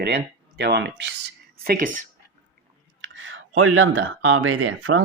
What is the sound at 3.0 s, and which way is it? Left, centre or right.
Speech, right.